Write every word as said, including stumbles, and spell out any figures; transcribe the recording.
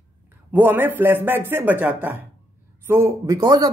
वो हमें फ्लैशबैक से बचाता है। So because of.